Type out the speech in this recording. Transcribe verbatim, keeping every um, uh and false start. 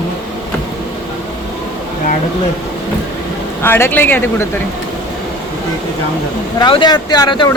ते अडकलंय. अडकलंय काय ते कुठंतरी. इथे इथे जाम झालं. राहू द्या ते, अरे तेवढं.